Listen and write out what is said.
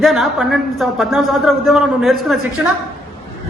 ఇదేనా 12-14 సంవత్సరాల ఉద్యమంలో నువ్వు నేర్చుకున్న శిక్షణ?